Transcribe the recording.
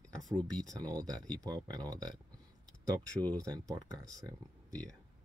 Afro beats and all that, hip hop and all that, talk shows and podcasts. Yeah.